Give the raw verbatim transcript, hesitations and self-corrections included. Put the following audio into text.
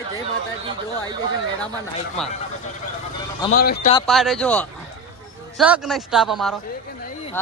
જય માતાજી. જો આવી જશે મેળામાં નાઇટમાં. અમારો સ્ટાફ આ જો શક નહીં સ્ટાફ અમારો.